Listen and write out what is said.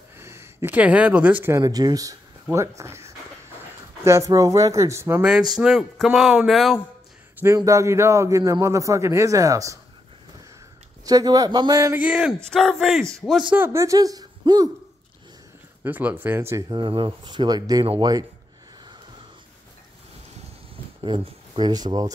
You can't handle this kind of juice. What? Death Row Records. My man Snoop. Come on now. Snoop Doggy Dogg in the motherfucking his house. Check it out, my man again. Scarface. What's up, bitches? Woo. This look fancy. I don't know. I feel like Dana White. And greatest of all time.